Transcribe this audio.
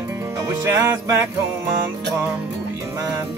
I wish I was back home on the farm, Lordy, in my